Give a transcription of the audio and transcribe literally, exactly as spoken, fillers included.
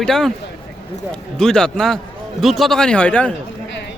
এটা দুই দাঁত না? দুধ কতখানি হয় এটার?